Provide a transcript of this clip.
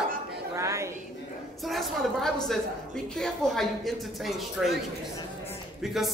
Right. So that's why the Bible says, be careful how you entertain strangers. Because